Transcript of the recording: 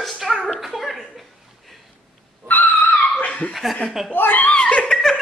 Started recording. What?